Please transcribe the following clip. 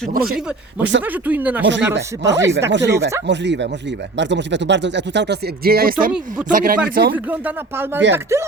Możliwe, że tu inne nasiona rozsypałeś z daktylowca? Możliwe. Bardzo możliwe. Tu bardzo, ja tu cały czas, gdzie ja jestem, za Bo to mi granicą. bardziej wygląda na palmę Wiem.